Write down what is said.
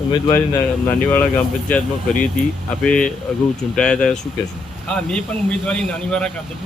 ઉમેદવારી નાનીવાડા ગ્રામ પંચાયતમાં કરી હતી, આપે અગાઉ ચૂંટાયા હતા, શું કહેશો? હા, મેં પણ ઉમેદવારી નાનીવાડા કાતરપુર.